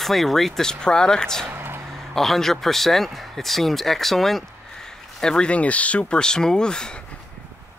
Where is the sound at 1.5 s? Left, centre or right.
Right.